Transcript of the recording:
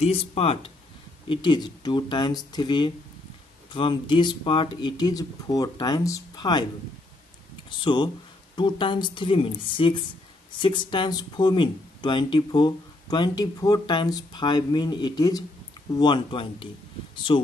This part it is 2 times 3. From this part it is 4 times 5. So 2 times 3 means 6, 6 times 4 means 24, 24 times 5 mean it is 120. So.